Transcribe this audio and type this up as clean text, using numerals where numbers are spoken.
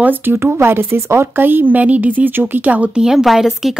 Due to viruses, और कई many disease जो कि क्या होती हैं, वायरस के।